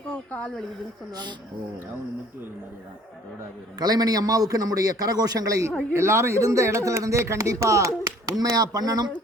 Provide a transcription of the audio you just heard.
கால் வலிக்குதுன்னு சொல்லுவாங்க. அவங்க முட்டி வலி மாதிரி தான். அதோட அது கலைமணி அம்மாவுக்கு நம்முடைய கரகோஷங்களை எல்லாரும் இருந்த இடத்துல இருந்தே கண்டிப்பா உண்மையா பண்ணணும்.